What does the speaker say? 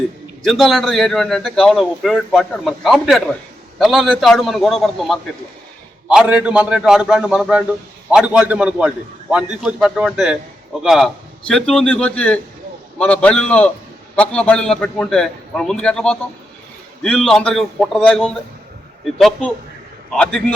Jindal enter చేయడం ఏంటంటే కేవలం ఒక ప్రైవేట్ పార్టీ, ఆడు మన కాంపిటేటర్. తెల్లారైతే ఆడు మనం గొడవ పడుతున్నాం మార్కెట్లో. ఆడు రేటు మన రేటు, ఆడు బ్రాండ్ మన బ్రాండు, వాడి క్వాలిటీ మన క్వాలిటీ. వాడిని తీసుకొచ్చి పెట్టడం అంటే ఒక శత్రువుని తీసుకొచ్చి మన బళ్ళల్లో పక్కన బళ్ళల్లో పెట్టుకుంటే మనం ముందుకు ఎట్లా పోతాం? దీనిలో అందరికీ కుట్రదాగా ఉంది. ఇది తప్పు. ఆర్థికంగా.